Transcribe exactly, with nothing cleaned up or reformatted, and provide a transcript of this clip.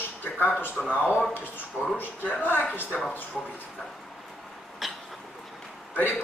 και κάτω στο ναό και στους χορούς και ελάχιστοι από αυτούς φοβήθηκαν. Περίπου.